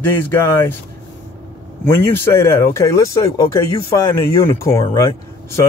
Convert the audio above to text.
These guys, when you say that, okay, let's say, okay, you find a unicorn, right? So